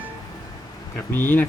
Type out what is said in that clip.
แบบนี้นะ